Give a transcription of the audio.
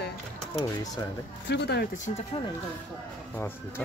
왜 있어야 돼? 들고 다닐 때 진짜 편해, 이거 놓고. 아, 진짜?